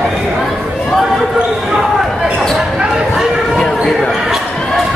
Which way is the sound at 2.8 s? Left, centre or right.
Centre.